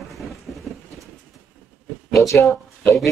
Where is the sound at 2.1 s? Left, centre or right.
Left.